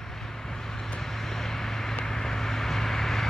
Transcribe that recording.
(no speech)